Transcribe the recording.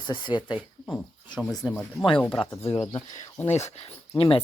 Зі Світою, ну, що ми з ними, мого брата двоюродного, у них німецька.